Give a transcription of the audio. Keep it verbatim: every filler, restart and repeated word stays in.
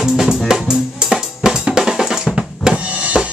(no speech)